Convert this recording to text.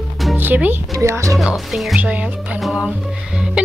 Kibby? To be honest, I don't know what thing you're saying. I'm just playing along.